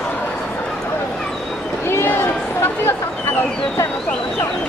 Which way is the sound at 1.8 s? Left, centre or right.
Left.